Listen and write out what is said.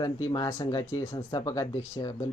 क्रांती महासंघाचे संस्थापक अध्यक्ष.